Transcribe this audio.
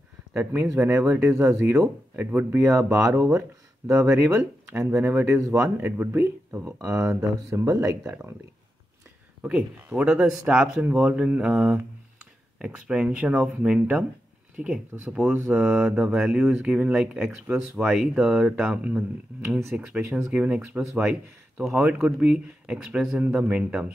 That means whenever it is a 0, it would be a bar over the variable, and whenever it is 1, it would be the symbol like that only. Okay, so what are the steps involved in expansion of minterm? Okay, so suppose the value is given like x plus y, the term means expression is given x plus y. So how it could be expressed in the minterm?